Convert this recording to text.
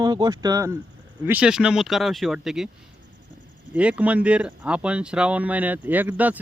गोष्ट विशेष नमूद करावीशी वाटते की एक मंदिर आपण श्रावण महिन्यात एकदाच.